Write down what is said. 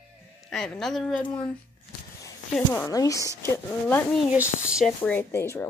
I have another red one. Here, hold on, let me just separate these real